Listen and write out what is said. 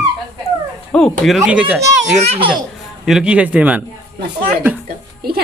অ' এইকেইটা কি খাইছা? এইকেইটা কি খাইছা? এইকেইটা কি খাইছে ইমান?